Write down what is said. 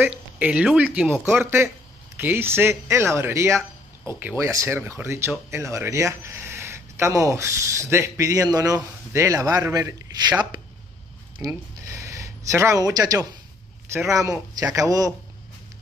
El último corte que hice en la barbería, o que voy a hacer, mejor dicho, en la barbería. Estamos despidiéndonos de la Barber Shop. Cerramos, muchachos. Cerramos, se acabó.